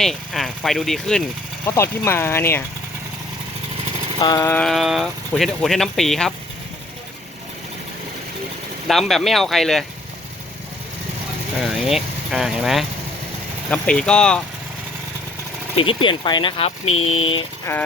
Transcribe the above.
ไฟดูดีขึ้น เพราะตอนที่มาเนี่ย หัวเทียนน้ำปีครับ ดำแบบไม่เอาใครเลย อย่างงี้เห็นไหม น้ำปีก็ สิ่งที่เปลี่ยนไปนะครับ มี